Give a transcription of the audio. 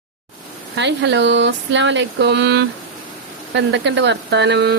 Hi, hello, അസ്സലാമു അലൈക്കും. ഇപ്പം എന്തൊക്കെയുണ്ട് വർത്താനം?